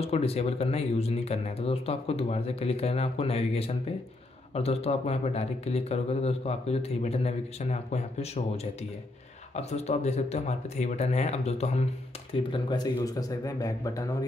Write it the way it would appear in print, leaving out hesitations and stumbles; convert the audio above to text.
उसको डिसेबल करना है, यूज़ नहीं करना है। तो दोस्तों आपको दोबारा से क्लिक करना है आपको नेविगेशन पे, और दोस्तों आपको यहाँ पे डायरेक्ट क्लिक करोगे तो दोस्तों आपके जो 3 बटन नेविगेशन है आपको यहाँ पे शो हो जाती है। अब दोस्तों आप देख सकते हो हमारे पे 3 बटन है। अब दोस्तों हम 3 बटन को ऐसे यूज़ कर सकते हैं, बैक बटन और।